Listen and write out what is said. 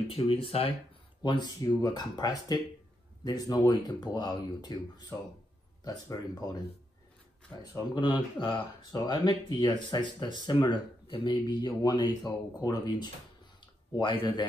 Tube inside. Once you compressed it, there's no way you can pull out your tube. So that's very important. Right, so I'm gonna, so I make the size that's similar. That may be 1/8 or 1/4 of inch wider than.